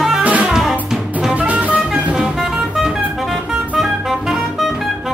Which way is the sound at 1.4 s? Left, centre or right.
Right.